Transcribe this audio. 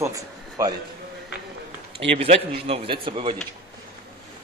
Солнце парит. И обязательно нужно взять с собой водичку.